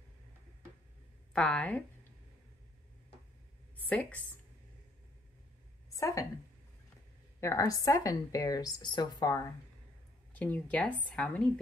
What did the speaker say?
5, 6, 7. There are 7 bears so far. Can you guess how many